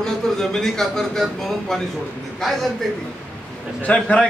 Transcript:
तर जमिनी कातरत्यात म्हणून पाणी सोडत नाही. काय सांगते ती? साहेब, खरं.